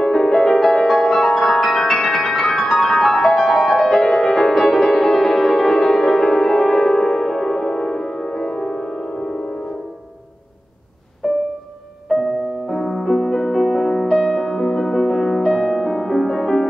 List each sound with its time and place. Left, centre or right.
0.0 s music: centre
1.1 s music: centre
1.5 s music: centre
11.2 s music: centre